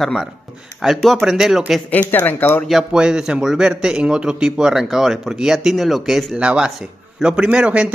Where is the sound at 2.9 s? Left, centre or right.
Centre.